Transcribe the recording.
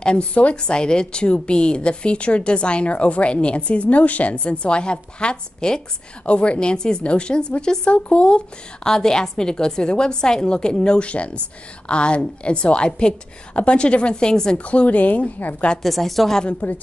Am so excited to be the featured designer over at Nancy's Notions. And so I have Pat's Picks over at Nancy's Notions, which is so cool. They asked me to go through their website and look at notions. And so I picked a bunch of different things, including, here I've got this, I still haven't put it